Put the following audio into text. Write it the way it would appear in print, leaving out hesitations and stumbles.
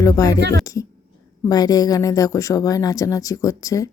বাইরে দেখি। বাইরে এখানে দেখো সবাই নাচানাচি করছে।